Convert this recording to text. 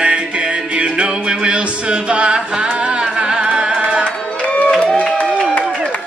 And you know we will survive.